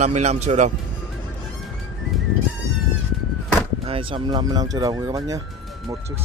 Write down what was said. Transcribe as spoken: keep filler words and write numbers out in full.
năm mươi lăm triệu đồng. hai trăm năm mươi lăm triệu đồng các bác nhé. Một chiếc.